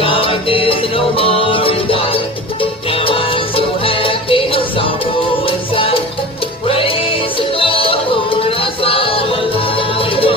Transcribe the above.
Darkness no more in night. Now I'm so happy, no sorrow inside. Praise the Lord, I saw the light.